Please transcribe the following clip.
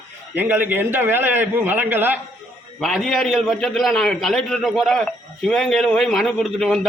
எங்களுக்கு எந்த வேலைவாய்ப்பும் வழங்கலை. அதிகாரிகள் பட்சத்தில் நாங்கள் கலெக்டர்கிட்ட கூட சிவகங்கையில் போய் மனு கொடுத்துட்டு வந்தோம்.